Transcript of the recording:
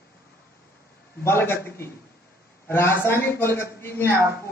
बलगतिकी। रासायनिक बलगतिकी में आपको